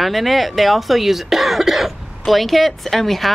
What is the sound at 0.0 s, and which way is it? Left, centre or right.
Speech, centre.